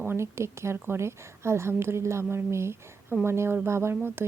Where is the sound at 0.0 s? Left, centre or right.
Right.